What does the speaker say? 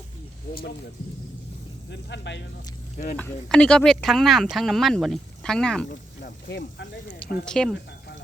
โอ้มันแบบ เกินพันใบมันเนาะ เกินเกิน อันนี้ก็เพชรทั้งน้ำทั้งน้ำมันบ่นี่ทั้งน้ำ รสน้ำเข้ม มันเข้ม